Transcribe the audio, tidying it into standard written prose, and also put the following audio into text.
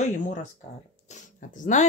ему расскажет. А ты знаешь,